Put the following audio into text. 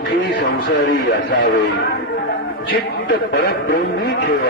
संसारी असावे, चित्त परब्रह्मी ठेवा.